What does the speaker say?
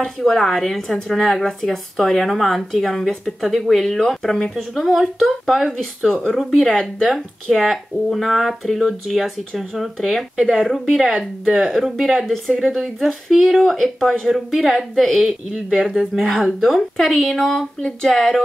Particolare, nel senso non è la classica storia romantica, non vi aspettate quello, però mi è piaciuto molto. Poi ho visto Ruby Red, che è una trilogia, sì, ce ne sono tre, ed è Ruby Red, Ruby Red il segreto di Zaffiro, e poi c'è Ruby Red e il verde smeraldo. Carino, leggero.